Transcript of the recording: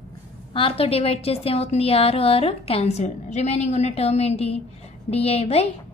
ఆర్తో divide చేస్తే ఏమవుతుంది? ఆరు ఆరు క్యాన్సిల్. రిమైనింగ్ ఉన్న టర్మ్ ఏంటి? DI by.